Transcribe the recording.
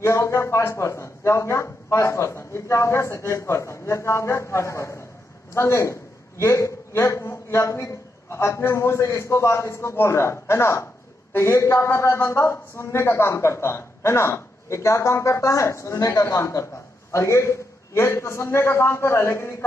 ये हो गया फर्स्ट पर्सन, क्या हो गया फर्स्ट पर्सन, ये क्या हो गया सेकेंड पर्सन, ये क्या हो गया थर्ड पर्सन। समझेंगे? ये अपने मुंह से इसको बोल रहा है ना। तो ये क्या कर रहा है बंदा, सुनने का काम करता है, है ना। ये क्या काम करता है, सुनने का काम करता है। और ये तो सुनने का काम कर रहा है, लेकिन।